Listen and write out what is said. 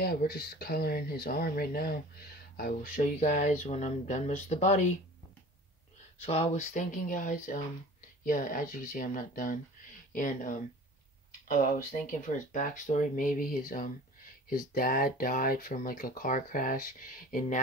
Yeah, we're just coloring his arm right now. I will show you guys when I'm done with the body. So I was thinking, guys, yeah, as you can see, I'm not done. And, I was thinking for his backstory, maybe his dad died from, like, a car crash, and now